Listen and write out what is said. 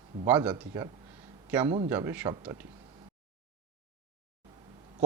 বা জাতিকার কেমন যাবে সপ্তাহটি।